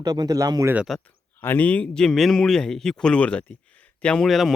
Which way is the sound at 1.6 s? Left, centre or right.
Left.